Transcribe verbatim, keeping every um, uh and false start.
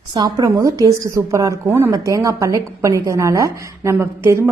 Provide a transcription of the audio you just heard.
சாப்பிடும் போது டேஸ்ட் சூப்பராக இருக்கும். நம்ம தேங்காய் பால்லே குக் பண்ணிக்கிறதுனால நம்ம திரும்ப.